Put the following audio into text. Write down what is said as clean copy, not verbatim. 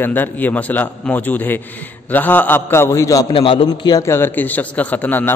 अंदर ये मसला मौजूद है। रहा आपका वही जो आपने मालूम किया कि अगर किसी शख्स का ख़तना ना।